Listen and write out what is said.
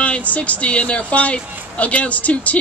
960 in their fight against two